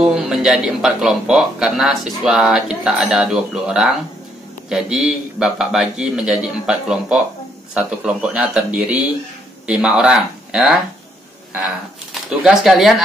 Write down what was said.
Menjadi 4 kelompok karena siswa kita ada 20 orang. Jadi Bapak bagi menjadi 4 kelompok. Satu kelompoknya terdiri 5 orang ya. Nah, tugas kalian.